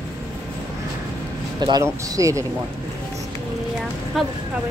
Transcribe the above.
But I don't see it anymore. Yeah, probably.